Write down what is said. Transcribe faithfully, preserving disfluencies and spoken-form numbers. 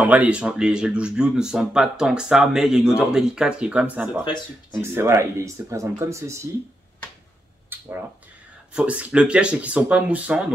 En vrai, les, les gels douche bio ne sentent pas tant que ça, mais il y a une odeur délicate qui est quand même sympa. C'est très subtil. Donc c'est voilà, il, est, il se présente comme ceci. Voilà. Faut, le piège, c'est qu'ils sont pas moussants.